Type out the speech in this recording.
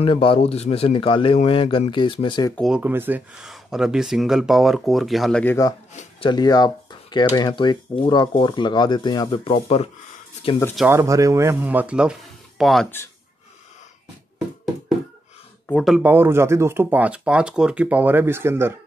हमने बारूद इसमें से निकाले हुए हैं गन के, इसमें से कॉर्क में से, और अभी single power cork यहाँ लगेगा। चलिए आप कह रहे हैं तो एक पूरा कॉर्क लगा देते हैं यहाँ पे प्रॉपर। इसके अंदर 4 भरे हुए हैं, मतलब 5 टोटल पावर हो जाती है दोस्तों, 5 कॉर्क की पावर है अभी इसके अंदर।